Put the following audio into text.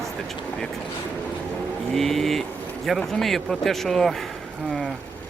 Чоловік. І я розумію про те, що